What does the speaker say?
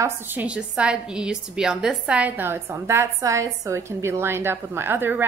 I also changed the side. It used to be on this side, now it's on that side, so it can be lined up with my other